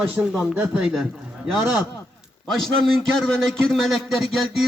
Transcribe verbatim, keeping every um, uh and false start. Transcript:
Başından def eyle. Ya Rab, başına münker ve nekir melekleri geldiği